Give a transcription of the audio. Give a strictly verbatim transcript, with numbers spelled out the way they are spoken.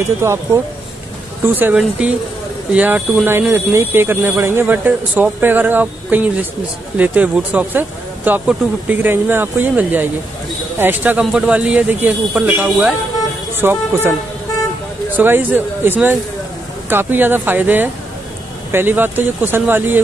तो आपको to seventy या टू नाइन इतने ही पे करने पड़ेंगे। बट शॉप पे अगर आप कहीं लेते हो बूट शॉप से तो आपको टू फिफ्टी की रेंज में आपको ये मिल जाएगी। एक्स्ट्रा कंफर्ट वाली है, देखिए ऊपर लिखा हुआ है soft cushion. So guys इसमें काफ़ी ज़्यादा फ़ायदे हैं। पहली बात तो ये कुशन वाली है।